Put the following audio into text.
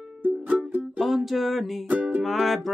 On journey, my.